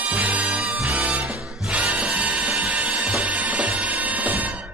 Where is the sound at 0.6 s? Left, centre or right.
Centre.